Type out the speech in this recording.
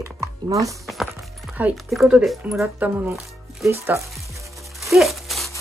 います。はい。ってことで、もらったものでした。で、